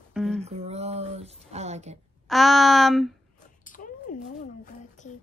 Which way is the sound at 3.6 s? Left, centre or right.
Left.